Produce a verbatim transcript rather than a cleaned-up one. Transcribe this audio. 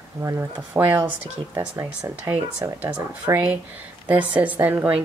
One with the foils to keep this nice and tight so it doesn't fray. This is then going